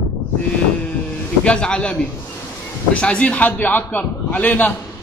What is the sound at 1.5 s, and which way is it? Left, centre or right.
Speech, centre.